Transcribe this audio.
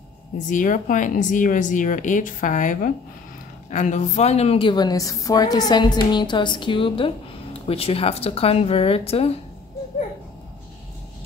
0.0085, and the volume given is 40 centimeters cubed, which we have to convert.